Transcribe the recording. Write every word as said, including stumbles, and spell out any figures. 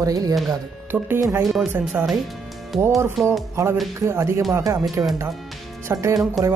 முறையில் இயங்காது. தொட்டியின் ஹை லெவல் சென்சாரை ஓவர்ஃப்ளோ அளவிற்கு அதிகமாக அமைக்க வேண்டாம், சற்றேனும் குறைவாக.